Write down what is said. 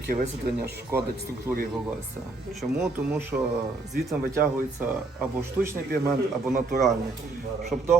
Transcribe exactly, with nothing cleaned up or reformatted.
Таке висвітлення шкодить структурі волосся. Чому? Тому що звідти витягується або штучний пігмент, або натуральний. Щоб того